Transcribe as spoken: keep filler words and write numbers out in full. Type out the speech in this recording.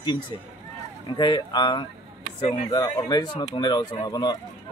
Team se hingke ang chwng jara organization tongnai rok chwng abono.